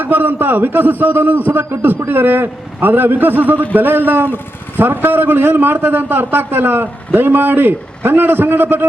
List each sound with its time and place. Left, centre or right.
0.0 s a man's voice: right